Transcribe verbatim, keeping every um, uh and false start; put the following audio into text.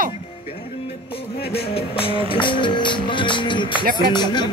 Left right.